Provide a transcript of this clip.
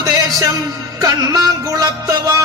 ദേശം കണ്ണാങ്കുളത്ത്.